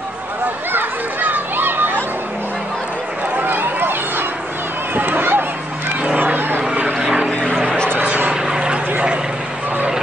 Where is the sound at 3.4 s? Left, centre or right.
Right.